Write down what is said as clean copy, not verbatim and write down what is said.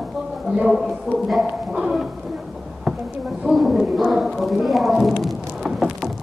لو السوق ده سلطة الإدارة القابلية هتطلب.